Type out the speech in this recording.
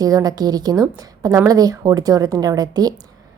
ചെയ്തുകൊണ്ടൊക്കെ ഇരിക്കുന്നു. അപ്പം നമ്മളിതേ ഓഡിറ്റോറിയത്തിന്റെ അവിടെ എത്തി.